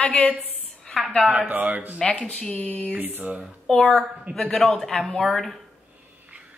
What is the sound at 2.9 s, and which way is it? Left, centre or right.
Speech, right.